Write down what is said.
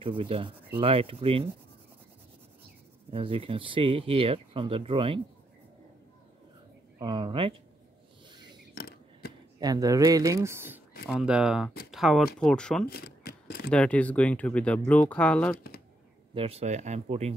To be the light green, as you can see here from the drawing. All right, and the railings on the tower portion, that is going to be the blue color. That's why I'm putting